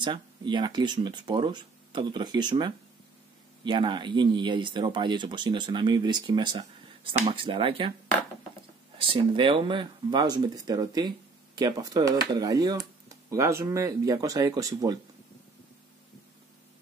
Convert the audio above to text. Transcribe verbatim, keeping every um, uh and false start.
Για να κλείσουμε τους πόρους, θα το τροχίσουμε για να γίνει γυαλιστερό πάλι έτσι όπως είναι, ώστε να μην βρίσκει μέσα στα μαξιλαράκια. Συνδέουμε, βάζουμε τη φτερωτή και από αυτό εδώ το εργαλείο βγάζουμε διακόσια είκοσι βολτ.